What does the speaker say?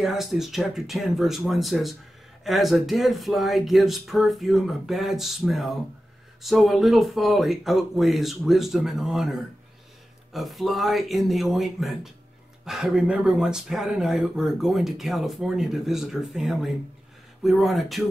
Ecclesiastes chapter 10, verse 1 says, "As a dead fly gives perfume a bad smell, so a little folly outweighs wisdom and honor." A fly in the ointment. I remember once Pat and I were going to California to visit her family. We were on a